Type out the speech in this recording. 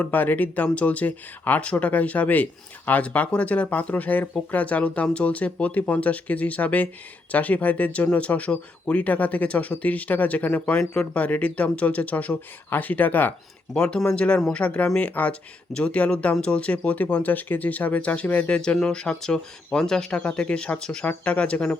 বা রেডির দাম চলছে 800 টাকা হিসাবে। আজ বাঁকুড়া জেলার পাত্রসায়ের পোখরাজ আলুর দাম চলছে প্রতি 50 কেজি হিসাবে চাষি ভাইদের জন্য 620 টাকা থেকে 630 টাকা, যেখানে পয়েন্ট লোড বা রেডির দাম চলছে 680 টাকা। বর্ধমান জেলার মশাগ্রামে আজ জ্যোতি আলুর দাম চলছে প্রতি 50 কেজি হিসাবে চাষি ভাইদের জন্য 750 টাকা থেকে 760 টাকা, যেখানে।